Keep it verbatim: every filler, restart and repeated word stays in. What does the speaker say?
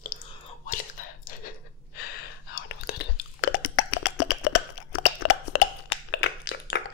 What is that? I don't know what that is.